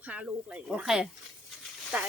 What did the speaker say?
ห้าลูกอะไรอย่างเงี้ย โอเค แต่